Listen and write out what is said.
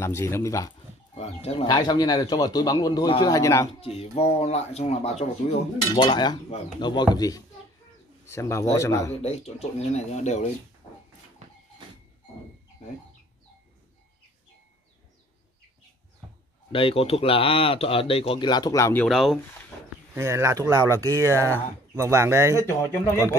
Làm gì nữa mới vào? Vâng, chắc là thái xong như này là cho vào túi bóng luôn thôi chứ hay như nào? Chỉ vo lại xong là bà cho vào túi thôi. Vo lại á? Vâng. Đâu vo kiểu gì? Xem bà vo xem nào. Đấy, trộn trộn như thế này cho nó đều lên. Đấy. Đây có thuốc lá, ở đây có cái lá thuốc lào nhiều đâu. Đây, lá thuốc lào là cái vàng vàng đây. Còn cái